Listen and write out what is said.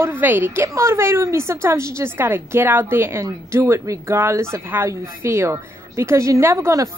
Motivated. Get motivated with me. Sometimes you just got to get out there and do it regardless of how you feel, because you're never going to